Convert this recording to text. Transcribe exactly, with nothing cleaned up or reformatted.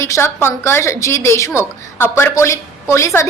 अधीक्षक Pankaj ji Deshmukh, upper police police.